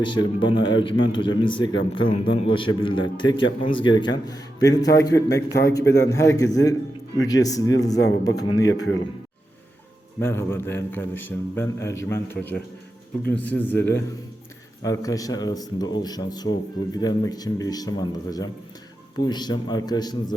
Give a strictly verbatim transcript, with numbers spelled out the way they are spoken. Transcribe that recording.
Kardeşlerim bana Ercüment Hocam Instagram kanalından ulaşabilirler. Tek yapmanız gereken beni takip etmek. Takip eden herkese ücretsiz yıldızname bakımını yapıyorum. Merhaba değerli kardeşlerim, ben Ercüment Hoca. Bugün sizlere arkadaşlar arasında oluşan soğukluğu gidermek için bir işlem anlatacağım. Bu işlem arkadaşınızla